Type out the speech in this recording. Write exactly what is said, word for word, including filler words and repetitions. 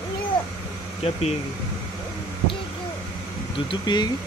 क्या पिएगी? दूध पिएगी?